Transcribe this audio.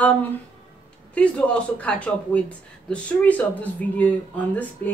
Please do also catch up with the series of this video on this